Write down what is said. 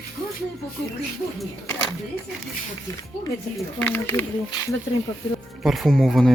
Кожної покупки в будні та 10% у неділю. Парфумований.